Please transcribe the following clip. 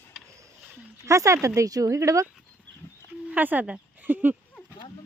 हसा आता दैचू, इकडे बघ, हसा आता.